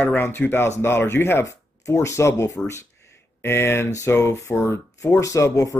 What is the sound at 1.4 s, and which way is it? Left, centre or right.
Speech, left.